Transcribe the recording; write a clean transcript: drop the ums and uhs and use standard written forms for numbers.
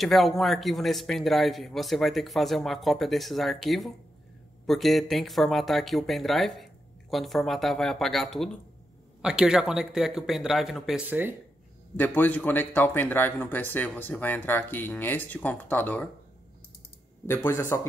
Tiver algum arquivo nesse pendrive, você vai ter que fazer uma cópia desses arquivos, porque tem que formatar aqui o pendrive. Quando formatar vai apagar tudo. Aqui eu já conectei aqui o pendrive no PC. Depois de conectar o pendrive no PC, você vai entrar aqui em este computador. Depois é só